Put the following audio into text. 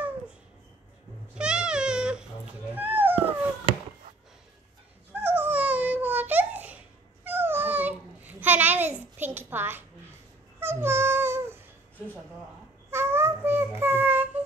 Her name is Pinkie Pie. Hello. Hello.